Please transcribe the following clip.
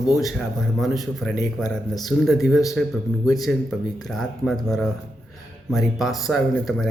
બહુ જ આભાર માનું છું. ફરીને એકવાર આજના સુંદર દિવસે પ્રભુનું વચન પવિત્ર આત્મા દ્વારા મારી પાસે આવીને તમારે.